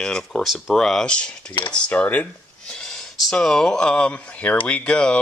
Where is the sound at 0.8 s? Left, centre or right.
Centre.